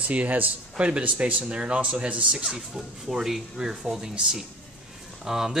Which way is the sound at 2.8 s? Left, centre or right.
Centre.